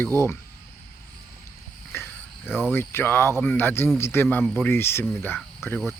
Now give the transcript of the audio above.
그리고 여기 조금 낮은 지대만 물이 있습니다. 그리고